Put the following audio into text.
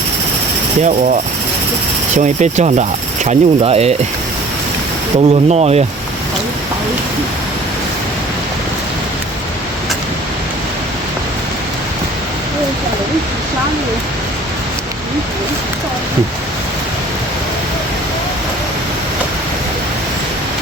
Thiab uas xyoo ib peb cog nram tshav nyuj nrad es tau luag noj li.